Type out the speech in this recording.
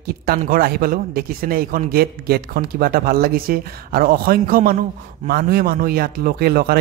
কীৰ্তন ঘৰ আহি পালোঁ। দেখিছেনে এইখন গেটখন কিবা এটা ভাল লাগিছে। আৰু অসংখ্য মানুহ, মানুহে মানুহ ইয়াত লোকে লকাৰে।